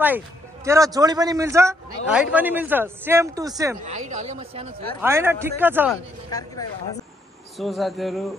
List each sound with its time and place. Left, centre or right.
0.7 s a man's voice: centre
3.8 s speech: right
5.0 s a man's voice: centre
7.5 s speech: centre